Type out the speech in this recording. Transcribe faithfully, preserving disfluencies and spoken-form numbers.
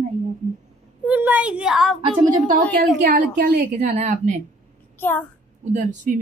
अच्छा, मुझे बताओ, क्या क्या क्या लेके जाना है आपने? क्या? उधर स्विमिंग।